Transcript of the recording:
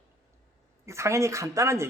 당연히 간단한 얘기.